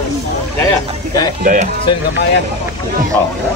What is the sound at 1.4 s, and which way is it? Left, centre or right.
Speech, right.